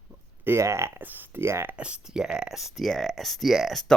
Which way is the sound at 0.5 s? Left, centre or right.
Right.